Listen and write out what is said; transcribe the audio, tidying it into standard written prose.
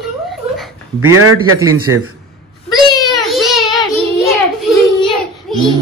Beard या clean shave? Beard, beard, beard.